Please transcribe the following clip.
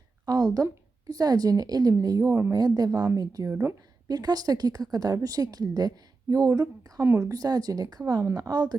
Aldım. Güzelce elimle yoğurmaya devam ediyorum. Birkaç dakika kadar bu şekilde yoğurup hamur güzelce kıvamını aldık.